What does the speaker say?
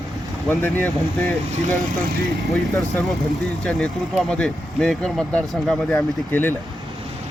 वंदनीय भंते शिलरतजी व इतर सर्व भंतींच्या नेतृत्वामध्ये मेहकर मतदारसंघामध्ये आम्ही ते केलेलं आहे.